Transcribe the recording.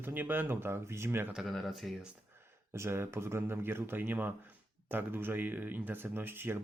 To nie będą, tak? Widzimy, jaka ta generacja jest, że pod względem gier tutaj nie ma tak dużej intensywności, jak